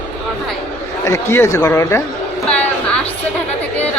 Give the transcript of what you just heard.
আমার ভাই। আচ্ছা, কি হয়েছে ঘটনাটা? আসছে ঢাকা থেকে।